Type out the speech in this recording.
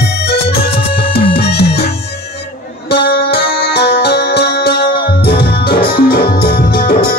(no speech)